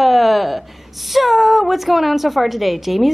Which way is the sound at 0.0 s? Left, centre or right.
Centre.